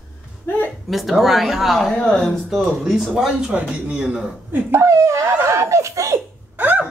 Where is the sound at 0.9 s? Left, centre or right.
Centre.